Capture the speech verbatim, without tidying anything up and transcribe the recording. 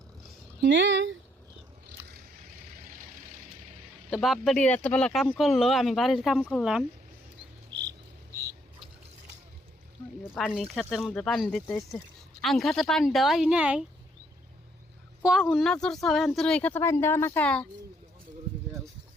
না তো বাপ বাড়ির এতবেলা কাম করলো, আমি বাড়ির কাম করলাম। পানি ক্ষেতের মধ্যে পানি দিতে এসে আং খাতে পানি দেওয়াই নাই। কহুন না জোর সব এখন তোর ওই খাতে পানি দেওয়া না কা।